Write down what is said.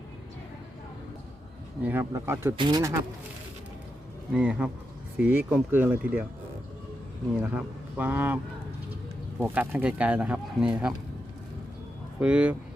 นี่ครับ แล้วก็จุดนี้นะครับ นี่ครับ สีกลมกลืนเลยทีเดียว นี่นะครับว้าบ โฟกัสให้ไกลๆนะครับ นี่ครับ ปึ๊บ